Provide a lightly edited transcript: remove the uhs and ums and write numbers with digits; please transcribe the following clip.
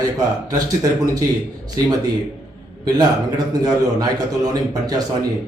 ఆ యొక్క ట్రస్ట్ తరపు నుంచి శ్రీమతి పిల్ల వెంకటరత్నం గారు నాయకత్వంలోనే పనిచేస్తామని.